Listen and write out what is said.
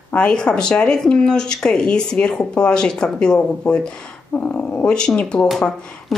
А их обжарить немножечко и сверху положить, как белок будет. Очень неплохо.